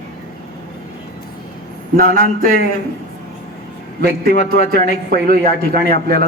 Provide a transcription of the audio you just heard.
नानांचे व्यक्तिमत्वाचे अनेक पैलू या ठिकाणी आपल्याला.